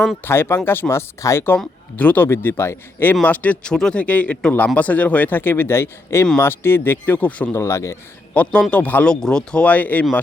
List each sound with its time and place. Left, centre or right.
0.3 s speech: left
2.0 s speech: left
2.2 s speech: left
3.2 s speech: left
3.7 s speech: centre
7.5 s speech: left
8.4 s speech: left
9.0 s speech: centre